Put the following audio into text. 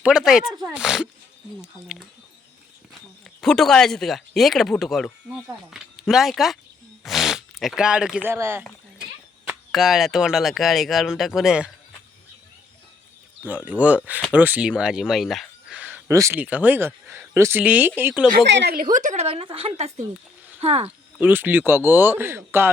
पडत आहेत. फोटो काढायचे का? इकडे फोटो काढू. नाही काढायचं. नाही का? काढू की जरा. काळ्या तोंडाला काळे काढून टाकू नये. हो, रुसली माझी मैना. रुसली का? होय का रुसली? इकडं बघ. हसायला लागले हो तिकडे बघ ना, हाणताच तुम्ही. हा. रुसली का गो? का?